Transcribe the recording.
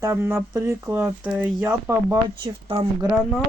Там, наприклад, я побачив там гранату.